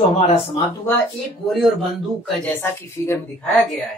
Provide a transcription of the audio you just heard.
हमारा समाप्त हुआ। एक गोली और बंदूक का जैसा कि फिगर में दिखाया गया है।